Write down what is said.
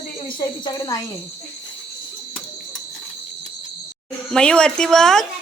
विषय तिच्याकडे नाही आहे. मयू, वरती बघ.